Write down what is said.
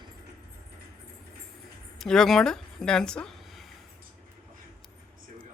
ಇವಾಗ ಮಾಡು ಡ್ಯಾನ್ಸು.